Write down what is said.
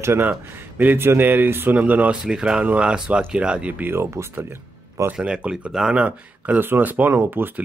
Milicioneri su nam donosili hranu, a svaki rad je bio obustavljen. Posle nekoliko dana, kada su nas ponovo pustili